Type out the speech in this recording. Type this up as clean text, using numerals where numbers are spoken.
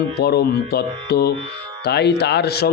পরম তত্ত্ব, তাই তার সঙ্গে।